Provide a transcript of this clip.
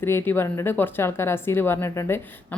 380 പറഞ്ഞിട്ടുണ്ട്, കുറച്ച് ആൾക്കാർ അസീൽ പറഞ്ഞിട്ടുണ്ട്.